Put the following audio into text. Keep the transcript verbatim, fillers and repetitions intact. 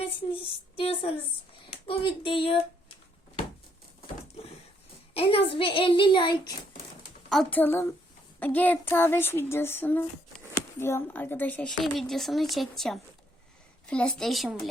Gelmesini istiyorsanız bu videoyu en az bir elli like atalım. G T A beş videosunu diyorum arkadaşlar, şey videosunu çekeceğim. PlayStation.